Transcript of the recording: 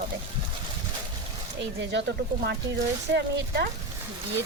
হবে। এই যে যতটুকু মাটি রয়েছে আমি এটা দিয়ে।